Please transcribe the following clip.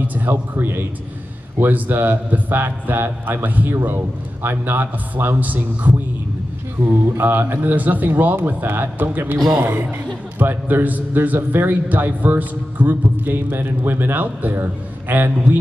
To help create was the fact that I'm a hero. I'm not a flouncing queen who, and there's nothing wrong with that, don't get me wrong, but there's a very diverse group of gay men and women out there, and we